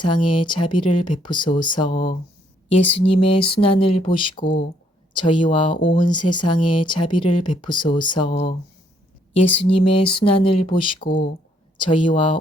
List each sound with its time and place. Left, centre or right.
0.0 s speech: centre